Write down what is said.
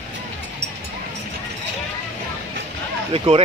Ini goreng.